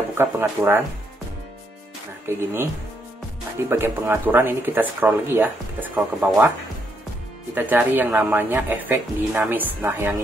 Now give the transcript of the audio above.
Buka pengaturan. Nah, kayak gini. Nah, di bagian pengaturan ini kita scroll lagi ya. Kita scroll ke bawah. Kita cari yang namanya efek dinamis. Nah, yang